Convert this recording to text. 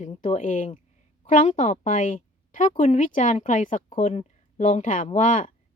ถึงตัวเอง ครั้งต่อไป ถ้าคุณวิจารณ์ใครสักคน ลองถามว่า